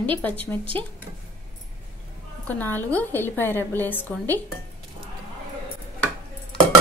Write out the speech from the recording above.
పచ్చిమిర్చి, ఒక 4 ఎల్లిపాయ రెబ్బలు వేసుకోండి.